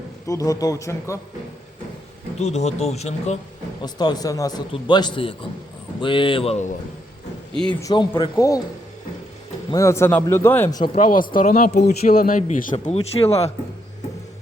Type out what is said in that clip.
Тут Готовченко. Тут Готовченко. Остався у нас отут, бачите, як он вивалило. І в чому прикол? Ми оце наблюдаємо, що права сторона отримала найбільше. Получила.